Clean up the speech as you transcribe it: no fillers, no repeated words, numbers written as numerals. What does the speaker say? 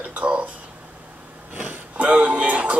To cough. Melanin.